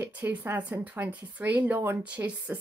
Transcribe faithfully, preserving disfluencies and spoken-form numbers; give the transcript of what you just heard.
two thousand twenty-three launches.